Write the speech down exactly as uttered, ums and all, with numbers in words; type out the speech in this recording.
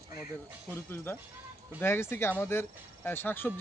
আমাদের পরিতোষদা। তো দেখা গেছে কি আমাদের শাকসবজি।